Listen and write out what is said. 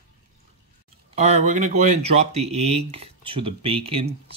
All right, we're gonna go ahead and drop the egg to the bacon.